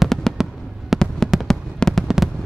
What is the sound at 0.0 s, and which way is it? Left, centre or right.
Fireworks, centre.